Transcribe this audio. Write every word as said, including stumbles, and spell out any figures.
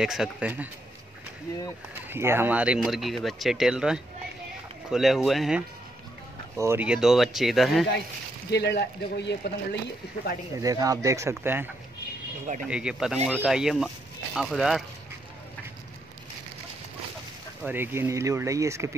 देख सकते हैं ये ये हमारी मुर्गी के बच्चे टेल रहे हैं, खुले हुए हैं। और ये दो बच्चे इधर हैं। ये लड़ा देखो, ये पतंग उड़ रही है, इसको काटेंगे। ये देखा आप देख सकते हैं, एक ये पतंग उड़ का ये आँखदार और एक ये नीली उड़ रही है इसके पीछे।